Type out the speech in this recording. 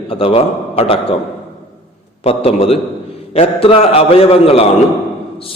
അഥവാ അടക്കം. 19. എത്ര അവയവങ്ങളാണ്?